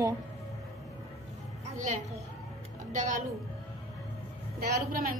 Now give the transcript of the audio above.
ले, अब डगालू, डगालू पूरा।